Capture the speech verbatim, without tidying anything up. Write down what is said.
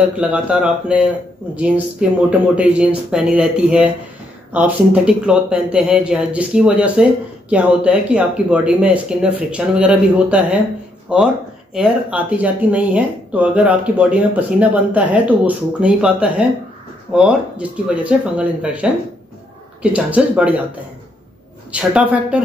लगातार आपने जीन्स के मोटे मोटे जीन्स पहनी रहती है, आप सिंथेटिक क्लॉथ पहनते हैं, जिसकी वजह से क्या होता है कि आपकी बॉडी में स्किन में फ्रिक्शन वगैरह भी होता है और एयर आती जाती नहीं है, तो अगर आपकी बॉडी में पसीना बनता है तो वो सूख नहीं पाता है और जिसकी वजह से फंगल इन्फेक्शन के चांसेस बढ़ जाते हैं। छठा फैक्टर।